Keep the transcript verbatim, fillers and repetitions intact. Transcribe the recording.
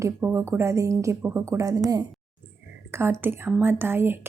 போகக்கூடாது, இங்கே போகக்கூடாதுன்னு. கார்த்திக், அம்மா தாயே.